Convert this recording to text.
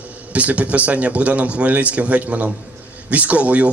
Після підписання Богданом Хмельницьким гетьманом військової.